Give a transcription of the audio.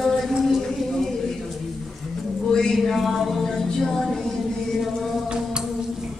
कोई नाम न जाने मेरा।